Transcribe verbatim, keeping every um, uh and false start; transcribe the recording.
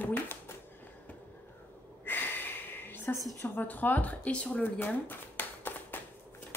Oui. Ça, c'est sur votre autre et sur le lien.